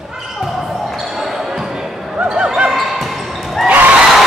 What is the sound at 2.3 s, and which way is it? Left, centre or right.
Basketball bounce, right.